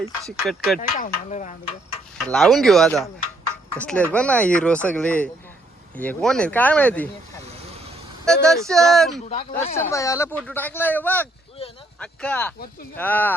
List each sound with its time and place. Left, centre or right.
0.0 s speech: centre
0.4 s speech: centre
0.8 s speech: left
2.2 s speech: centre
3.5 s a sound: centre
4.1 s speech: centre
8.2 s speech: centre
9.2 s speech: left
9.7 s speech: centre